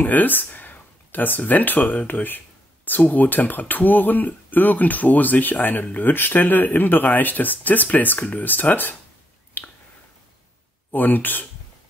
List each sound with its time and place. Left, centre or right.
0.0 s speech: left
9.6 s a sound: left
10.9 s speech: left